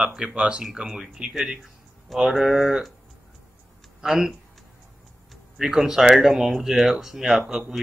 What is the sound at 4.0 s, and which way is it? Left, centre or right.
Speech, centre.